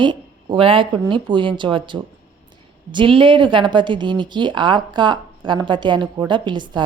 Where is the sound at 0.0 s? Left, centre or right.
Right.